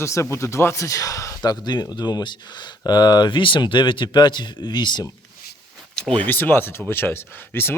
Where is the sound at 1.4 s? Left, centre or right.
Left.